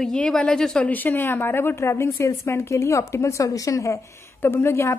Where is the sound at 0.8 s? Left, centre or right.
Left.